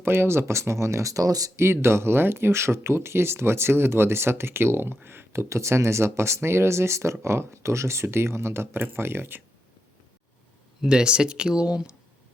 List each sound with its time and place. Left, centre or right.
0.0 s speech: right
1.5 s speech: right
10.8 s speech: centre